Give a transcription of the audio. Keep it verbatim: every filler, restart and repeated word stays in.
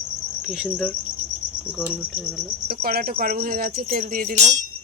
কি সুন্দর গোল উঠে গেল। তো কড়াটা গরম হয়ে গেছে, তেল দিয়ে দিলাম।